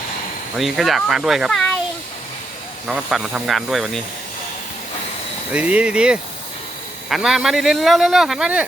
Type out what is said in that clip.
วันนี้ก็อยากมาด้วยครับ ไป น้องกันปั่นมาทำงานด้วยวันนี้ ดีดีดีๆหันมามาดิเร็วเร็วเร็วหันมาดิ